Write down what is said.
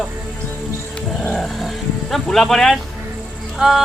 કેમ ભૂલા પડ્યા? આ.